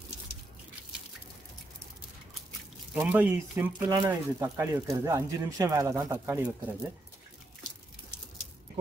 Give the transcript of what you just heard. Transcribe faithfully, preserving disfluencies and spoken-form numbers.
ரொம்ப சிம்பிளான இது தக்காளி வைக்கிறது. அஞ்சு நிமிஷம் வேலை தான் தக்காளி வைக்கிறது.